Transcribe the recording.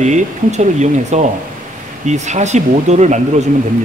평철을 이용해서 이 45도를 만들어주면 됩니다.